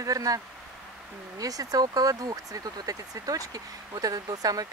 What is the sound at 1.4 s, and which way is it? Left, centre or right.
Speech, right.